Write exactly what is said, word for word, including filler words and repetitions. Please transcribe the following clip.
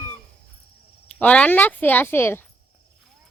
ওরান নাকছে আসের।